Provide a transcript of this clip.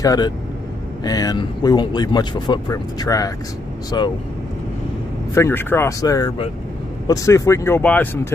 Cut it, and we won't leave much of a footprint with the tracks. So fingers crossed there, but let's see if we can go buy some.